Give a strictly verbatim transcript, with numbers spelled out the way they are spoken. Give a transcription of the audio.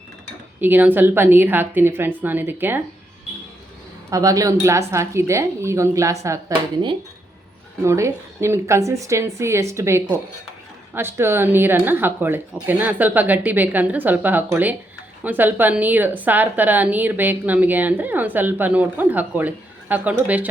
ಈಗ ಇನ್ನೊಂದು ಸ್ವಲ್ಪ ನೀರು ಹಾಕ್ತೀನಿ ಫ್ರೆಂಡ್ಸ್ ನಾನು ಇದಕ್ಕೆ. ಆವಾಗಲೇ ಒಂದು ಗ್ಲಾಸ್ ಹಾಕಿದ್ದೆ, ಈಗ ಒಂದು ಗ್ಲಾಸ್ ಹಾಕ್ತಾಯಿದ್ದೀನಿ ನೋಡಿ. ನಿಮಗೆ ಕನ್ಸಿಸ್ಟೆನ್ಸಿ ಎಷ್ಟು ಬೇಕೋ ಅಷ್ಟು ನೀರನ್ನು ಹಾಕ್ಕೊಳ್ಳಿ, ಓಕೆನಾ? ಸ್ವಲ್ಪ ಗಟ್ಟಿ ಬೇಕಂದರೆ ಸ್ವಲ್ಪ ಹಾಕ್ಕೊಳ್ಳಿ. ಒಂದು ಸ್ವಲ್ಪ ನೀರು ಸಾರು ಥರ ನೀರು ಬೇಕು ನಮಗೆ ಅಂದರೆ ಒಂದು ಸ್ವಲ್ಪ ನೋಡ್ಕೊಂಡು ಹಾಕ್ಕೊಳ್ಳಿ. ಹಾಕ್ಕೊಂಡು ಬೇಸ್.